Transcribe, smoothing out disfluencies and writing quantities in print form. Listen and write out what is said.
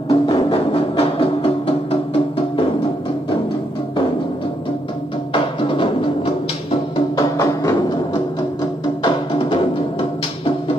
(no speech)